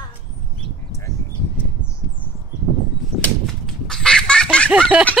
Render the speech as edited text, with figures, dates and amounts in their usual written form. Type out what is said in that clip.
Okay.